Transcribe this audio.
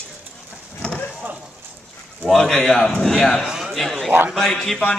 What? Okay, yeah. Everybody keep on.